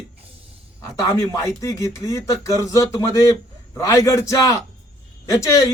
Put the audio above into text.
आता आम्ही माहिती घेतली तर कर्जत मध्ये रायगडच्या याचे.